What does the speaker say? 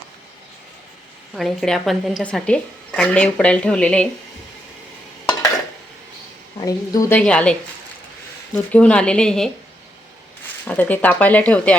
आणि इकडे आपण त्यांच्यासाठी अंडे उकडायला ठेवलेले आहे. आणि दूधही आले, दूध घेऊन आलेले हे. आता ते तापायला ठेवते.